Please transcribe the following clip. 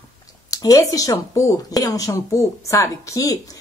Esse shampoo é um shampoo, sabe, que